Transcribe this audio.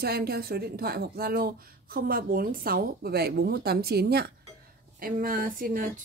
Cho em theo số điện thoại hoặc Zalo 0346774189 nhá. Em xin.